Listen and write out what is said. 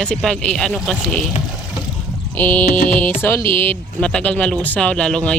Kasi pag ano kasi, solid, matagal malusaw, lalo ngayon.